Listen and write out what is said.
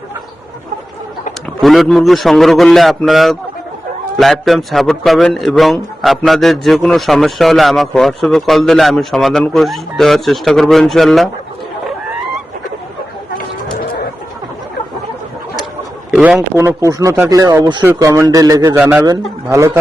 Pollute মুরগি সংগ্রহ করলে আপনারা life time support পাবেন এবং আপনাদের যে কোনো সমস্যা হলে আমাকে হোয়াটসঅ্যাপে কল দিলে আমি সমাধান করে দেওয়ার চেষ্টা করবো ইনশাল্লাহ। এবং কোনো প্রশ্ন থাকলে অবশ্যই কমেন্টে লিখে জানাবেন। ভালো।